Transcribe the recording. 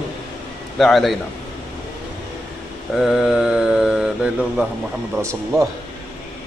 لا علينا. لا اله الا الله محمد رسول الله.